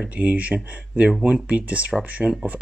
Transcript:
Adhesion, there won't be disruption of